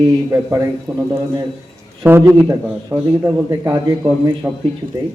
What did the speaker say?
এই ব্যাপারে কোনো ধরনের সহযোগিতা করা, সহযোগিতা বলতে কাজে কর্মে সব কিছুতেই।